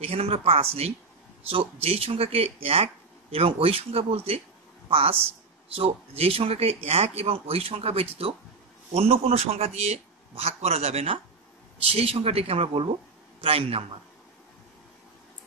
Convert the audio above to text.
এখানে আমরা 5 নেই। সো যেই সংখ্যাকে 1 এবং ওই সংখ্যা বলতে 5, সো যেই সংখ্যাকে 1 এবং ওই সংখ্যা ব্যতীত অন্য কোনো সংখ্যা দিয়ে ভাগ করা যাবে না, সেই সংখ্যাটিকে আমরা বলবো প্রাইম নাম্বার।